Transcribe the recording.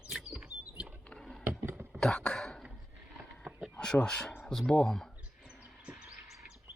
Так. Що ж, з Богом.